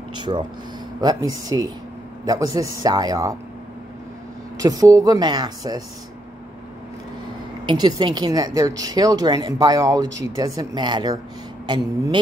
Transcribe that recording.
Let me see. That was a psyop to fool the masses into thinking that their children and biology doesn't matter and